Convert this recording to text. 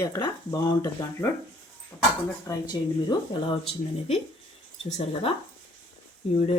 అక్కడ బాగుంటుంది దాంట్లో. తప్పకుండా ట్రై చేయండి మీరు, ఎలా వచ్చిందనేది. చూసారు కదా ఈ వీడియో.